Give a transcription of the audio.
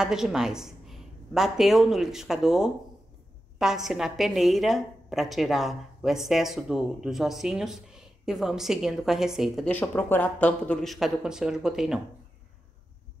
Nada demais. Bateu no liquidificador, passe na peneira para tirar o excesso dos ossinhos e vamos seguindo com a receita. Deixa eu procurar a tampa do liquidificador, que eu não sei onde eu botei não.